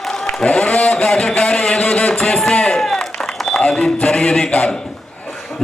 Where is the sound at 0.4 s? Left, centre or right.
Left.